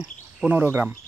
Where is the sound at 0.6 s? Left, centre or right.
Right.